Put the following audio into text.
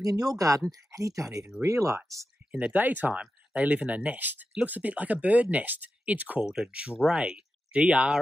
In your garden and you don't even realise. In the daytime, they live in a nest. It looks a bit like a bird nest. It's called a dray. Dray.